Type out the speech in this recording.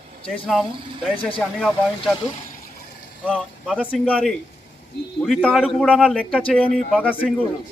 చేసినాము. దయచేసి అన్నిగా భావించద్దు. భగత్ సింగ్ గారి ఉరితాడు కూడా లెక్క చేయని భగత్ సింగ్.